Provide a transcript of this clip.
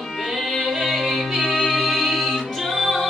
Baby, don't.